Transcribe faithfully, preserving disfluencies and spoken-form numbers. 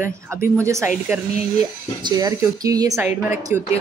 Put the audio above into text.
अभी मुझे साइड करनी है ये चेयर, क्योंकि ये साइड में रखी होती है।